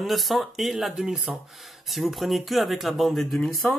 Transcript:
900 et la 2100. Si vous prenez que avec la bande des 2100,